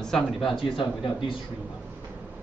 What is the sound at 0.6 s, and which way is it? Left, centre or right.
Speech, left.